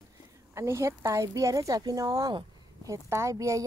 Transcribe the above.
อันนี้เห็ดตายเบี้ยเด้อจ้ะพี่น้อง เห็ดตายเบี้ย